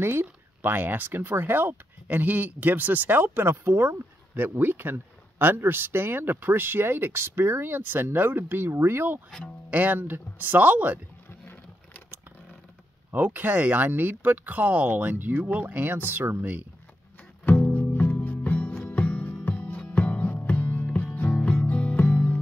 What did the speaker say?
Need? By asking for help. And He gives us help in a form that we can understand, appreciate, experience, and know to be real and solid. Okay, I need but call and you will answer me.